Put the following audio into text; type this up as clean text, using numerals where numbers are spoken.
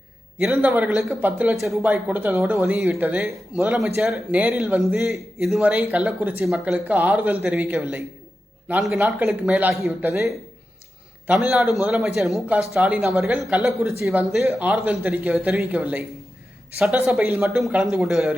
இறந்தவர்களுக்கு 10 லட்சம் ரூபாய் கொடுத்ததோடு ஒதுங்கிவிட்டது. முதலமைச்சர் நேரில் வந்து இதுவரை கள்ளக்குறிச்சி மக்களுக்கு ஆறுதல் தெரிவிக்கவில்லை. 4 நாட்களுக்கு மேலாகிவிட்டது. தமிழ்நாடு முதலமைச்சர் மு.க. ஸ்டாலின் அவர்கள் கள்ளக்குறிச்சி வந்து ஆறுதல் தெரிவிக்கவில்லை. சட்டசபையில் மட்டும் கலந்து கொண்டு.